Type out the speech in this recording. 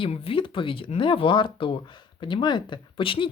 Їм відповідь не варто. Понімаєте? Почніть.